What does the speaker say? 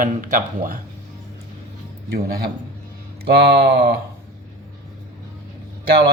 มันกลับหัว อยู่นะครับ ก็